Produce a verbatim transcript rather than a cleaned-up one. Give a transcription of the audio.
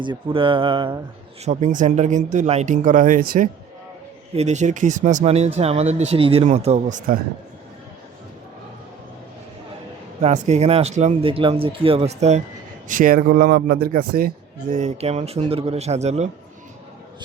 যে পুরা shopping centre কিন্তু লাইটিং করা হয়েছে। এই দেশের ক্রিসমাস মানে হচ্ছে আমাদের দেশের ঈদের মতো অবস্থা। তো আজকে এখানে আসলাম, দেখলাম যে কি অবস্থা, শেয়ার করলাম আপনাদের কাছে যে কেমন সুন্দর করে সাজালো।